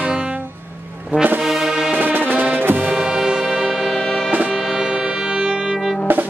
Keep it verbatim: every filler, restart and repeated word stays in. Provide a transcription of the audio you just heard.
(no speech)